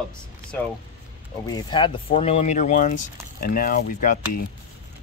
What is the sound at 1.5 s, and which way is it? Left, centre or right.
Speech, centre.